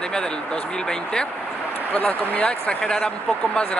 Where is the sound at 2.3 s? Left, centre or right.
Left.